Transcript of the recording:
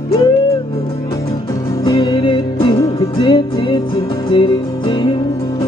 Do, do, do, do, do, do, do, do.